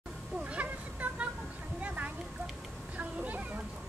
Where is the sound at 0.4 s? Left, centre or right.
Right.